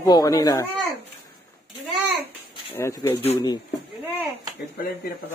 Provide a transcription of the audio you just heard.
Po kanina. Ayan si Kuya Juni. Ito pala yung pinapagawa.